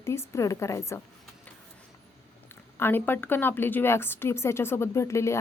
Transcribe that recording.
Spread करायचं आणि पटकन आपली जी वॅक्स स्ट्रिप्स याच्यासोबत भेटलेली.